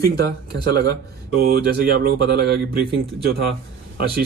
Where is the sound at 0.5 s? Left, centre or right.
Right.